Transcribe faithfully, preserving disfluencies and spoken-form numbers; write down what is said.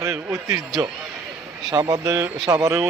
ঐতিহ্য, সাভারের সাভারের।